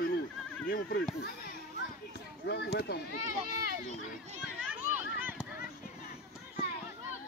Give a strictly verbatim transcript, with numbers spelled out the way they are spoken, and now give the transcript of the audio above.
Nije mu prvi put. Ja uvetam put.